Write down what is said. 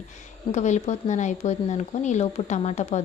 ఇంకా వెళ్ళిపోతున్నాను అయిపోతుంది అనుకోని ఈ లోపు టమాటా.